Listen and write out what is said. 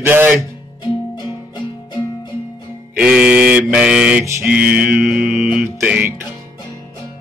Day. It makes you think.